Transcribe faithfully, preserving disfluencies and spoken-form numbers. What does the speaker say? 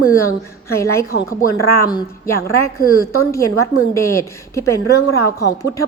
มือง ไฮไลท์ของขบวนรำอย่างแรกคือต้นเทียนวัดเมืองเดชที่เป็นเรื่องราวของพุทธ